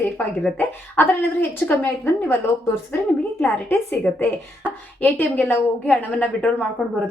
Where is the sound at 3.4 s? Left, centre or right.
Left.